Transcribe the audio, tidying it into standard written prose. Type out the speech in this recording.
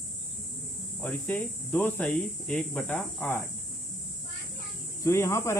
और इसे 2 सही 1/8। जो यहाँ पर।